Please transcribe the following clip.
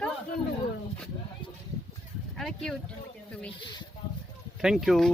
অনেক কিউট তুমি। Thank you.